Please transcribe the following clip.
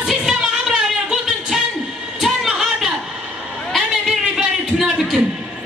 Sîstema Îmraliyê gotin çend meha de em ê vê rêberê tune bikin.